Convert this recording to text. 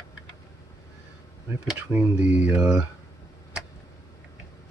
Right between the